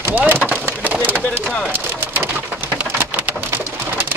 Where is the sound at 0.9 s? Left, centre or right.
Right.